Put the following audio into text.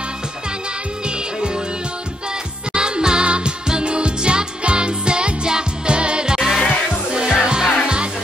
Tangan dihulur bersama mengucapkan sejahtera. Selamat.